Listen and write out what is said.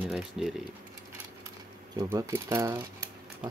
Nilai sendiri. Coba kita.